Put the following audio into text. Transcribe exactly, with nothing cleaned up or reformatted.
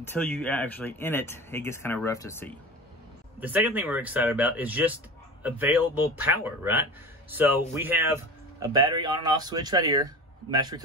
Until you actually in it, it gets kind of rough to see. The second thing we're excited about is just available power, right? So we have a battery on and off switch right here, Mastery.